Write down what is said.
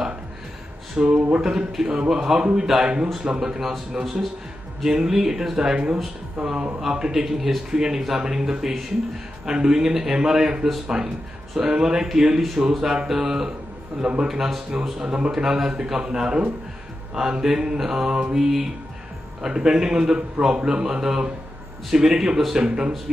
So what are the how do we diagnose lumbar canal stenosis? Generally, it is diagnosed after taking history and examining the patient and doing an MRI of the spine. So MRI clearly shows that the lumbar canal stenosis, lumbar canal has become narrow, and then we, depending on the problem and the severity of the symptoms,